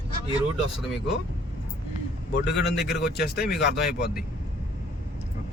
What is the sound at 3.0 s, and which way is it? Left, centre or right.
Speech, left.